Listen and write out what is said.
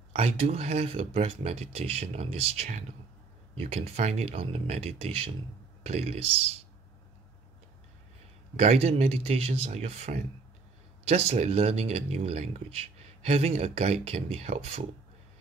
I do have a breath meditation on this channel. You can find it on the meditation playlist. Guided meditations are your friend. Just like learning a new language, having a guide can be helpful.